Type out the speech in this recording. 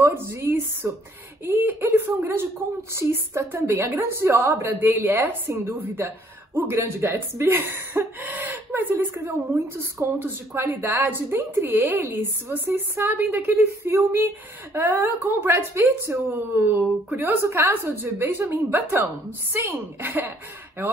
Disso. E ele foi um grande contista também. A grande obra dele é, sem dúvida, O Grande Gatsby. Mas ele escreveu muitos contos de qualidade. Dentre eles, vocês sabem daquele filme com o Brad Pitt, O Curioso Caso de Benjamin Button. Sim, é.